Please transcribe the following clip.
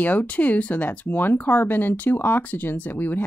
CO2, so that's one carbon and two oxygens that we would have.